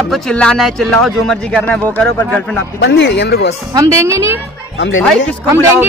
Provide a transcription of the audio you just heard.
आपको चिल्लाना है चिल्लाओ, जो मर्जी करना है वो करो, पर गर्लफ्रेंड आपकी बंदी है मेरे को बस। हम देंगे नहीं। हम ले लेंगे। किसको हम देंगे।